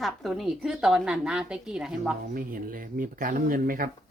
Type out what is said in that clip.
ทับตัวนี้คือตอนนั้นนะแต่กี้นะเห็นบ่ มองไม่เห็นเลย มีปากกาน้ำเงินไหมครับ?